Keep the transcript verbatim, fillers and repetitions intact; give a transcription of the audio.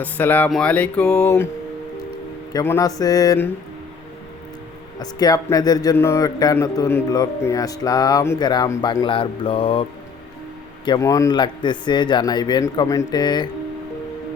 আসসালামু আলাইকুম, কেমন আছেন? আজকে আপনাদের জন্য একটা নতুন ব্লগ নিয়ে আসলাম, গ্রাম বাংলার ব্লগ। কেমন লাগতেছে জানাইবেন কমেন্টে।